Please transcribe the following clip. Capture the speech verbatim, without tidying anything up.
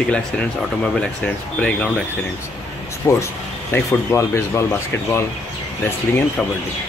Accidents, automobile accidents, playground accidents. Sports like football, baseball, basketball, wrestling and kabaddi.